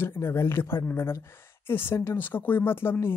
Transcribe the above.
In a well defined manner. इस sentence का कोई मतलब नहीं।